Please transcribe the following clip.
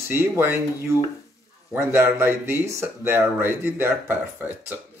See, when they're like this, they are ready, they are perfect.